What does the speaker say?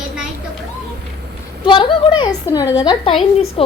Night ఒకటి. త్వరగా కూడా వేస్తున్నాడు కదా, టైం తీసుకో.